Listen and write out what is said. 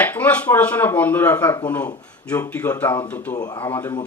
এক মাস পড়াশোনা বন্ধ রাখার কোনো যৌক্তিকতা অন্তত আমাদের মতো।